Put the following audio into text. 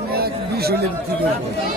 20 হলে বিক্রি করবো।